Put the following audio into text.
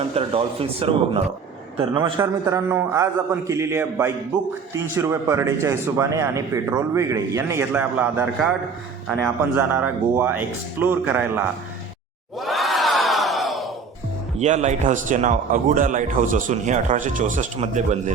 नंतर डॉल्फिन सर्व बघणार आहोत. तर नमस्कार मित्रांनो, आज आपण केलेली आहे बाईक बुक 300 रुपये पर डेच्या हिशोबाने आणि पेट्रोल वेगळे. यांनी घेतला आहे आपला आधार कार्ड आणि आपण जाणार आहे गोवा एक्सप्लोअर करायला. या लाईट हाऊसचे नाव अगुडा लाईट हाऊस असून हे 1864मध्ये बनले.